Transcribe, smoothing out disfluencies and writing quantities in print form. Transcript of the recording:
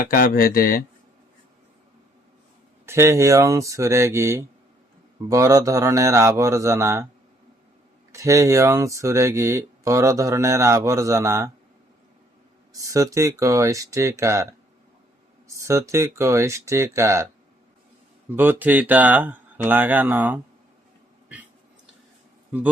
এলাকা ভেদে। থেহিয়ং সুরেগি বড় ধরনের আবর্জনা। থেহিয়ং সুরেগি বড় ধরনের আবর্জনা। সুতিকো স্টিকার, সুতিকো স্টিকার। বুথিতা লাগানো।